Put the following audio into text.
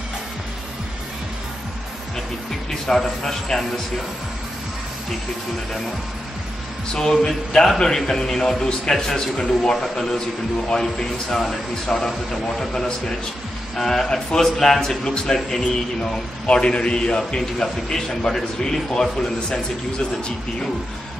Let me quickly start a fresh canvas here, take you through the demo. So with Dabbler, you can do sketches, you can do watercolors, you can do oil paints. Let me start off with a watercolor sketch. At first glance, it looks like any ordinary painting application, but it is really powerful in the sense it uses the GPU.